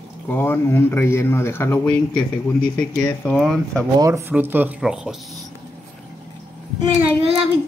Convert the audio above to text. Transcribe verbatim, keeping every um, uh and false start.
Con un relleno de Halloween que según dice que son sabor frutos rojos. Mira, yo la vi.